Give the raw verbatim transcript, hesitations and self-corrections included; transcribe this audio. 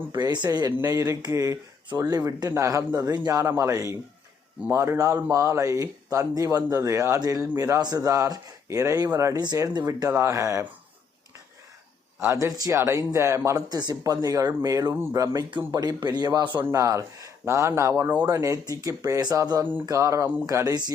பேச என்ன இருக்கு? சொல்லிவிட்டு நகர்ந்தது ஞானமலை. மறுநாள் மாலை தந்தி வந்தது. அதில் மிராசுதார் இறைவனடி சேர்ந்து விட்டதாக. அதிர்ச்சி அடைந்த மடத்து சிப்பந்திகள் மேலும் பிரமிக்கும்படி பெரியவா சொன்னார். நான் அவனோட நேத்திக்கு பேசாததன் காரணம் கடைசி.